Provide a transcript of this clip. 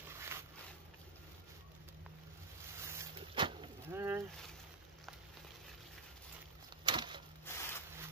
There.